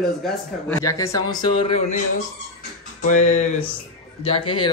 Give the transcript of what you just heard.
Los Gasca, güey. Ya que estamos todos reunidos, pues ya que